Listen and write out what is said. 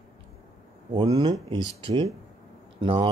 1:4.